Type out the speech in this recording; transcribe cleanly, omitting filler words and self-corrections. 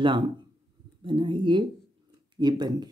लाम बनाइए, ये बन गया।